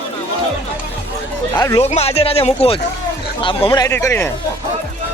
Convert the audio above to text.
હા, બ્લોગમાં આજે ને આજે મૂકવો જ. આ હમણાં એડિટ કરીને.